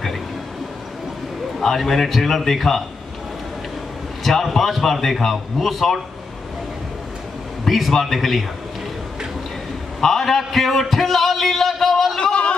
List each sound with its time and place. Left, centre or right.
1.6 s a man's voice: centre
4.2 s a man's voice: centre
7.6 s a man's voice: centre
9.9 s a man's voice: centre
12.2 s a sound: left